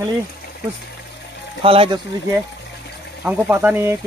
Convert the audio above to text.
कुछ फल है दोस्तों, देखिए हमको पता नहीं है।